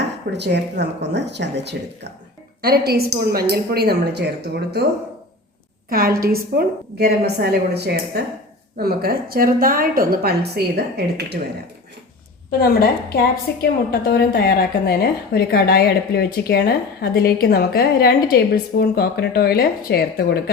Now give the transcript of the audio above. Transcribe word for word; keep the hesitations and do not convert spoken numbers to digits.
കൂടി ചേർത്ത് നമുക്കൊന്ന് ചതച്ചെടുക്കാം. അര ടീസ്പൂൺ മഞ്ഞൾപ്പൊടി നമ്മൾ ചേർത്ത് കൊടുത്തു. കാൽ ടീസ്പൂൺ ഗരം മസാല കൂടി ചേർത്ത് നമുക്ക് ചെറുതായിട്ടൊന്ന് പൾസ് ചെയ്ത് എടുത്തിട്ട് വരാം. ഇപ്പോൾ നമ്മുടെ ക്യാപ്സിക്കം മുട്ടത്തോരൻ തയ്യാറാക്കുന്നതിന് ഒരു കടായി അടുപ്പിൽ വെച്ചിരിക്കുകയാണ്. അതിലേക്ക് നമുക്ക് രണ്ട് table spoon coconut oil ചേർത്ത് കൊടുക്കാം.